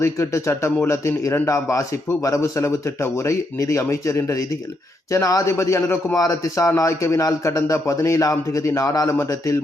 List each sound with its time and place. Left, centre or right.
0.0 s a man's voice: left